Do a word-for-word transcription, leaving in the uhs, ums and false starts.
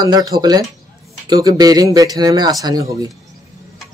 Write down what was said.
अंदर ठोक लें क्योंकि बेरिंग बैठने में आसानी होगी।